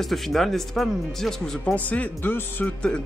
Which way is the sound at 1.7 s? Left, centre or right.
Left.